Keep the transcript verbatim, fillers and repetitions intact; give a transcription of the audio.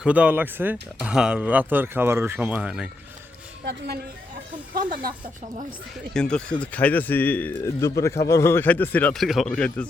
ক্ষুধাও লাগছে আর রাতের খাবারের সময় হয় নাই। রাত মানে এখন সন্ধ্যা নাস্তার সময় হয়েছে। কিন্তু খাইতেছি, দুপুরে খাবার খাইতেছি, রাতের খাবার খাইতেছি।